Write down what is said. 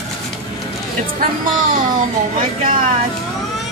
It's from Mom. Oh my gosh.